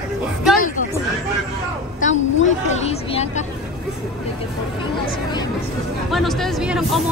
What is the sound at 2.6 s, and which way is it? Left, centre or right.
Speech, left.